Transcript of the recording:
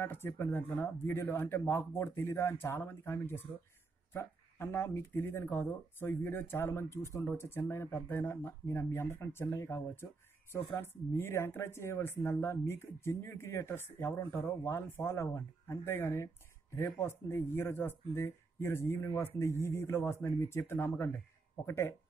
Matter చెప్పాను దాంట్లో వీడియోలో, అంటే మాకు కూడా తెలీదా అని చాలామంది కామెంట్ చేశారు. అన్న మీకు తెలియదని కాదు, సో ఈ వీడియో చాలామంది చూస్తుండవచ్చు, చిన్న అయినా పెద్ద అయినా, నేను మీ అందరికన్నా చిన్నవి కావచ్చు. సో ఫ్రెండ్స్, మీరు ఎంకరేజ్ చేయవలసిందల్లా మీకు జెన్యూన్ క్రియేటర్స్ ఎవరు ఉంటారో వాళ్ళని ఫాలో అవ్వండి. అంతేగాని రేపు వస్తుంది, ఈ రోజు వస్తుంది, ఈ రోజు ఈవినింగ్ వస్తుంది, ఈ వీక్లో వస్తుంది అని మీరు చెప్తే నమ్మకండి. ఒకటే.